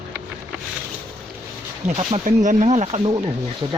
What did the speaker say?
นี่ครับมันเป็นเงินทั้งนั้นแหละครับนู่นโอ้โหเสียด